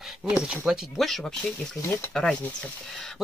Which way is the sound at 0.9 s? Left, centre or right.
Centre.